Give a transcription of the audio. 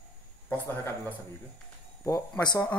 Posso dar um recado da nossa amiga? Mas só.